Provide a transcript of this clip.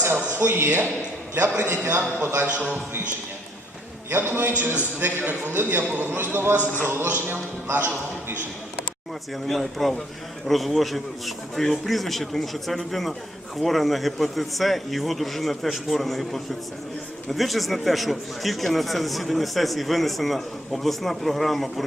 В фоє для прийняття подальшого рішення. Я думаю, через декілька хвилин я повернусь до вас з оголошенням нашого рішення. Я не маю права розголошувати його прізвище, тому що ця людина хвора на гепатит С, і його дружина теж хвора на гепатит С. Не дивлячись на те, що тільки на це засідання сесії винесена обласна програма.